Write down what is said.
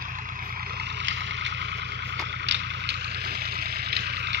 (no speech)